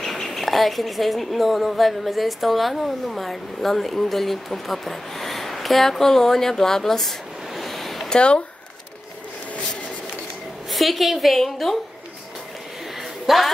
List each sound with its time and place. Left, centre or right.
0.0 s a woman's voice: centre
8.1 s speech: left
10.7 s a woman's voice: centre
13.3 s a woman's voice: centre